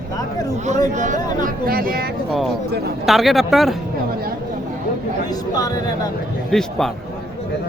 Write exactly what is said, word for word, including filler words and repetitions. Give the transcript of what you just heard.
ও, target আপনার? বিশ পার।